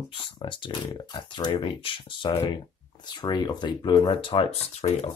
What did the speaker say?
Oops, let's do a 3 of each. So 3 of the blue and red types, 3 of